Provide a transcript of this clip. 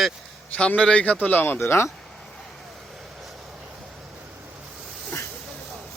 সামনের এই খাত হলো আমাদের। হ্যাঁ।